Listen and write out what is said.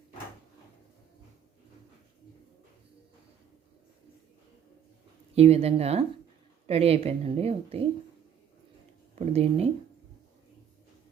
ఈ విధంగా రెడీ అయిపోయిందండి ఒత్తి. ఇప్పుడు దీన్ని